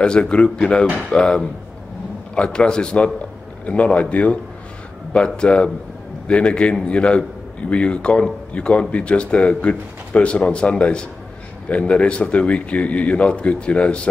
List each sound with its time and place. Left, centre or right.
0.0 s a man's voice: centre